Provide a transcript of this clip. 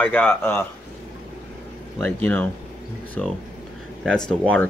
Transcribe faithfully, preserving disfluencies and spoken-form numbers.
I got, uh, like, you know, so that's the water.